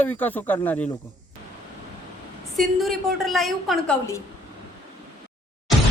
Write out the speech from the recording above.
विकास करणारे लोक. Sindhu reporter live, Kankavli.